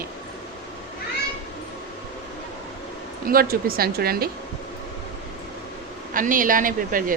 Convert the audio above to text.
ఇంకోటి చూపిస్తాను చూడండి. అన్నీ ఇలానే ప్రిపేర్ చేస్తాను.